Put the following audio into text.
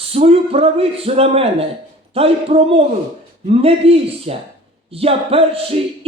Свою правицю на мене та й промовив: не бійся, я перший.